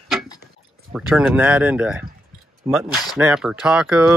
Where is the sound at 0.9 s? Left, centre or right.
Centre.